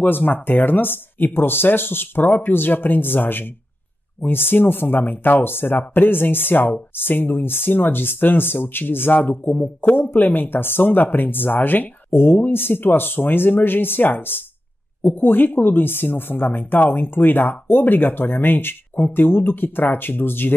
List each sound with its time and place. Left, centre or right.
0.0 s speech: left